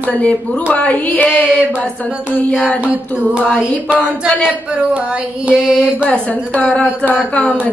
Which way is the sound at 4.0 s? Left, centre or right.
Left.